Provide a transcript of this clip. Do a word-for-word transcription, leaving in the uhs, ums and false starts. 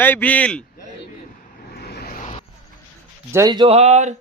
Jay Bhil. Jay Johar.